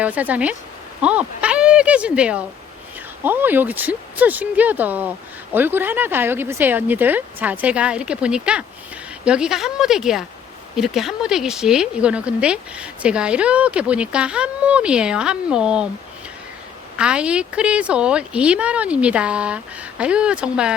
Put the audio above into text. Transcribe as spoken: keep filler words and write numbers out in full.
사장님? 어, 빨개진대요. 어, 여기 진짜 신기하다. 얼굴 하나가 여기 보세요, 언니들. 자, 제가 이렇게 보니까 여기가 한 무대기야. 이렇게 한 무대기씩. 이거는 근데 제가 이렇게 보니까 한 몸이에요. 한 몸. 아이 크리솔 이만 원입니다. 아유, 정말.